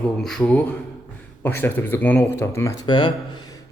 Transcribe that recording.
Olmuşuq. Baş tərəfdə bizdə qonaq otağıdır, mətbəx.